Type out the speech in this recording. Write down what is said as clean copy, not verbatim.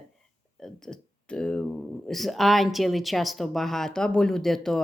З Антіли часто багато, або люди то.